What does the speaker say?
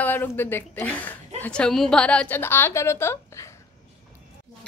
रुक दे, देखते हैं। अच्छा मुंह भरा, अच्छा आ करो तो।